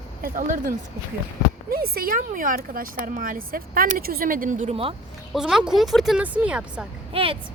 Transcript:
Evet, alırdınız kokuyu. Neyse, yanmıyor arkadaşlar maalesef. Ben de çözemedim durumu. O zaman kum fırtınası mı yapsak? Evet.